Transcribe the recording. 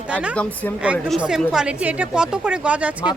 তাই না? একদম সেম কোয়ালিটি। একদম সেম কোয়ালিটি। এটা কত করে গজ আজকে?